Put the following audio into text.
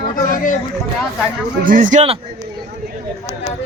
తీసుకురా.